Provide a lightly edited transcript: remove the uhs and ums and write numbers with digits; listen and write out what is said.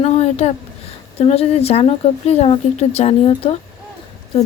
হয় এটা? তোমরা যদি জানো কেউ প্লিজ আমাকে একটু জানিও তো। তো।